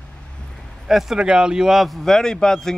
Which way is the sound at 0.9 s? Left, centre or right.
Centre.